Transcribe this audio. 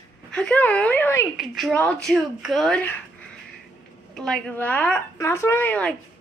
I can only like draw too good like that. That's only like.